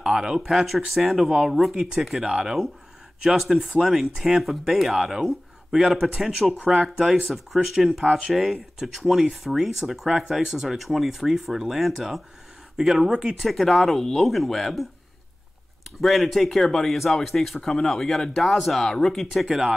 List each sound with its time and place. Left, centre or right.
0.0 s speech: centre
3.3 s speech: centre
9.0 s speech: centre
16.0 s speech: centre
19.4 s speech: centre